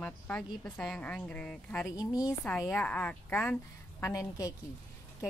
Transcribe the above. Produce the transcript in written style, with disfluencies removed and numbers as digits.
Selamat pagi pesayang anggrek. Hari ini saya akan panen keki.